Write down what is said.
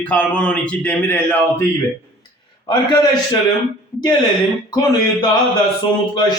Karbon 12, demir 56 gibi. Arkadaşlarım, gelelim konuyu daha da somutlaştıralım.